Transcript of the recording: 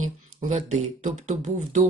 лади. Тобто був